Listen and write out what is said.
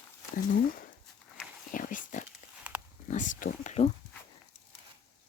А ну, я ось так наступлю.